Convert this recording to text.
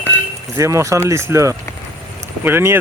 যে মোশন লিসল ওটা নিয়ে।